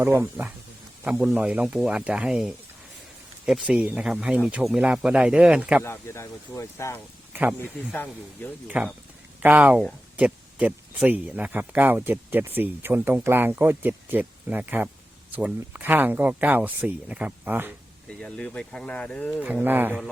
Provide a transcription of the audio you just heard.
ร่วมนะทำบุญหน่อยหลวงปู่อาจจะให้ FC นะครับ ให้มีโชคมีลาภก็ได้เด้อครับ ลาภจะได้มาช่วยสร้าง ครับ มีที่สร้างอยู่เยอะอยู่ ครับ 9774นะครับ9774 ชนตรงกลางก็ 77นะครับ ส่วนข้างก็ 94นะครับอ่ะ แต่อย่าลืมไปข้างหน้าเด้อ ข้างหน้า